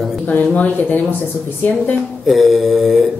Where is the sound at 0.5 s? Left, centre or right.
Left.